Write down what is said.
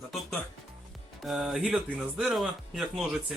Тобто гільйотина з дерева, як ножиці.